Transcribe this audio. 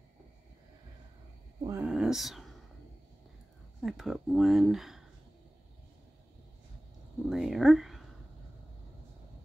Was I put one layer.